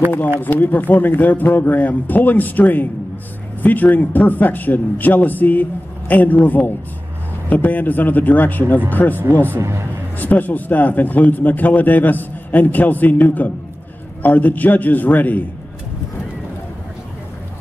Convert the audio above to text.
Bulldogs will be performing their program, Pulling Strings, featuring Perfection, Jealousy, and Revolt. The band is under the direction of Chris Wilson. Special staff includes Michaela Davis and Kelsey Newcomb. Are the judges ready?